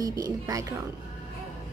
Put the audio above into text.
Baby in the background.